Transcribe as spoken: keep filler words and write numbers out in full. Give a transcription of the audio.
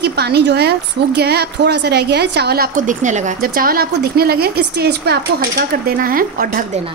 कि पानी जो है सूख गया है, अब थोड़ा सा रह गया है, चावल आपको दिखने लगा है। जब चावल आपको दिखने लगे इस स्टेज पे आपको हल्का कर देना है और ढक देना है।